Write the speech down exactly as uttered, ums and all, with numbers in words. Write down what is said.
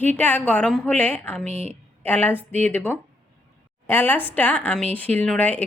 ঘিটা গরম হলে আমি এলাচ দিয়ে দেব। এলাচটা আমি শিলনোড়ায়।